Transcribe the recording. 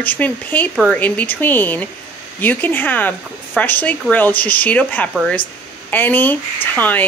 Parchment paper in between, you can have freshly grilled shishito peppers any time.